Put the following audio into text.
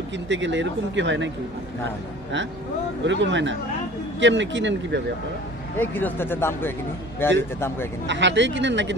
কিনতে গেলে এরকম কি হয় নাকি? না। হ্যাঁ, ওরকম হয় না। কেমনে কিনেন কিভাবে আপনারা? এই গৃহস্থের দাম করে কিনি, বেয়ারিতে দাম করে কিনি। হাটেই কিনেন নাকি?